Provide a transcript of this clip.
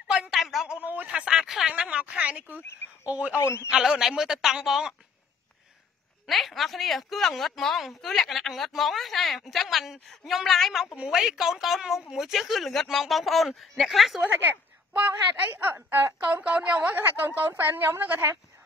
ពេញតែម្ដងអូនអូយថាស្អាតខ្លាំងណាស់មកខែនេះគឺអូយអូនឥឡូវណៃមើលទៅតង់បងណាអ្នកគ្នាគឺអងឹតហ្មងគឺលក្ខណៈអងឹតហ្មងណាចាអញ្ចឹងបានខ្ញុំឡាយម៉ោង6កូនម៉ោង6ជាងគឺល្ងឹតហ្មងបងប្អូនអ្នកខ្លះសួរថាចេះបងហេតុអីកូនខ្ញុំគេថាកូន fan ខ្ញុំហ្នឹងគាត់ថា។